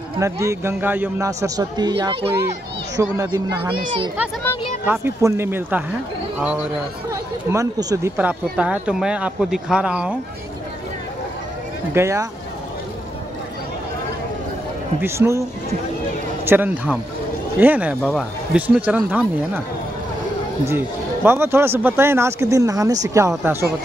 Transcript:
नदी गंगा, यमुना, सरस्वती या कोई शुभ नदी में नहाने से काफ़ी पुण्य मिलता है और मन को शुद्धि प्राप्त होता है। तो मैं आपको दिखा रहा हूँ गया विष्णु चरण धाम, ये है ना बाबा, विष्णु चरण धाम ही है ना जी। बाबा थोड़ा सा बताइए ना, आज के दिन नहाने से क्या होता है, सो।